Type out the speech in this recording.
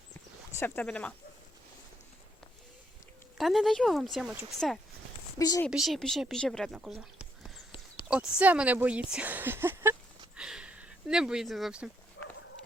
Все, в тебе нема. Та не даю вам сімочок, все. Біжи, біжи, біжи, біжи, вредна коза. Оце мене боїться. Не боїться зовсім.